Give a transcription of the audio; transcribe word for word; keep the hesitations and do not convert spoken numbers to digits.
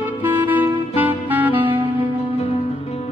(no speech)